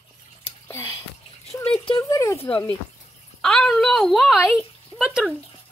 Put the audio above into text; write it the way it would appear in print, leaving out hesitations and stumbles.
She made two videos about me. I don't know why, but they're